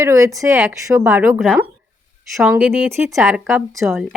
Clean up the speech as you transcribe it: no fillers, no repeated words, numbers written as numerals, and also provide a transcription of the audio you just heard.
রয়েছে 112 গ্রাম, সঙ্গে দিয়েছি 4 কাপ জল।